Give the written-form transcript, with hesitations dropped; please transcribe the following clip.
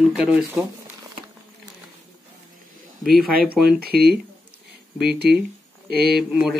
करो इसको। V5.3 BT A model.